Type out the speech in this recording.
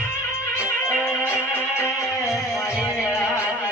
મારી વેળા.